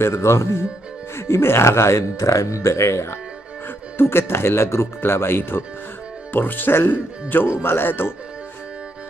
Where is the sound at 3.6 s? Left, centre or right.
Left.